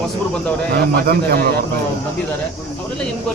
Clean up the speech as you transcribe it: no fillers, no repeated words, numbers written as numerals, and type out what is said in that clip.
ಹೊಸಬ್ರು ಬಂದವ್ರೆ, ಯಾರು ಹಾಕಿದ್ದಾರೆ, ಯಾರು ಬಂದಿದ್ದಾರೆ, ಅವರೆಲ್ಲ ಎನ್ಕ್ವೈರಿ.